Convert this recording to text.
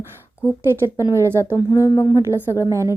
खूप त्याच्यात पण वेळ जातो. म्हणून मग म्हटलं सगळं मॅनेज.